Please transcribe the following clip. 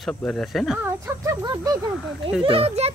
सब गरिरहेको छैन? छप छप गर्दै जाँदैछ। त्यही त।